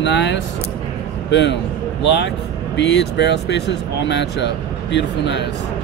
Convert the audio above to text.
Knives, boom. Lock, beads, barrel spacers, all match up. Beautiful knives.